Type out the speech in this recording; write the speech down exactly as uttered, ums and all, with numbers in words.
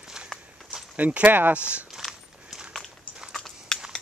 And Cass.